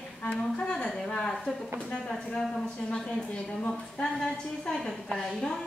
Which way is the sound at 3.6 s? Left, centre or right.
Centre.